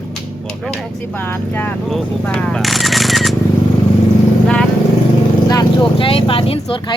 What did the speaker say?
บอก โล ให้ได้ 60 บาทจ้า โล 60 บาท ร้านโชคชัยปลานิลสดขาย